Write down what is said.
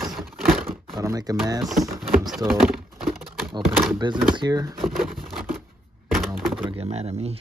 I don't make a mess. I'm still open for business here. I don't people get mad at me.